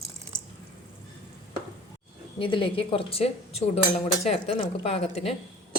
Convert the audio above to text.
ഇതിലേക്ക് കുറച്ച് ചൂടുവെള്ളം കൂടെ ചേർത്ത് നമുക്ക് പാകത്തിന്.